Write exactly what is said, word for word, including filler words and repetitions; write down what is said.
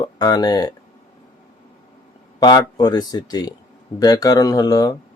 আনে। পাঠ পরিচিতি। ব্যাকরণ হল।